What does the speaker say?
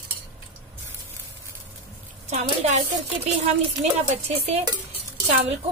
चावल डाल करके भी हम इसमें अब अच्छे से चावल को